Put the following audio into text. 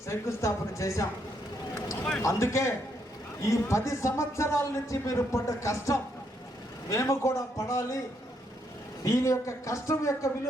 శంకుస్థాపన చేశాం. అందుకే ఈ 10 సంవత్సరాల నుంచి మీరు పడ్డ కష్టం మేము కూడా పడాలి. దీని యొక్క కష్టం యొక్క విలువ.